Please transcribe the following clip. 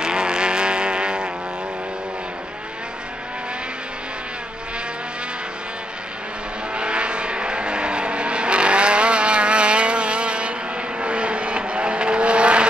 (no speech)